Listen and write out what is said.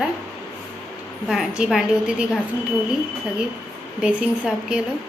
जी भांडी होती ती घासून ठेवली सगळी, बेसिंग साफ केलं.